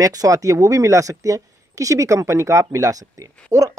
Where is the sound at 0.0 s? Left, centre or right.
Right.